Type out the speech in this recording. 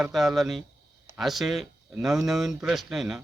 करता आला नाही. असे नवीन नवीन प्रश्न आहे ना.